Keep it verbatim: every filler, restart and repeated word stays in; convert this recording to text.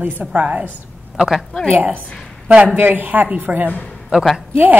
Surprised. Okay. All right. Yes. But I'm very happy for him. Okay. Yeah.